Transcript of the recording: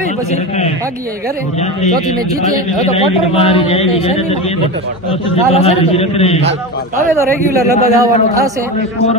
પછી ભાગીએ ઘરે. ચોથી મેચ જીતીએ. હવે તો ક્વાર્ટરમાં કે સેમીમાં કાલ હશે ને? હવે તો રેગ્યુલર લગભગ આવવાનું થશે.